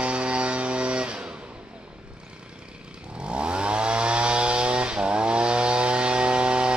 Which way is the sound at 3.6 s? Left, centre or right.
Right.